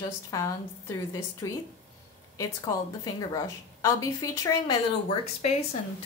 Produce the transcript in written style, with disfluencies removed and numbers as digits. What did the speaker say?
Just found through this tweet. It's called the Fingerbrush. I'll be featuring my little workspace and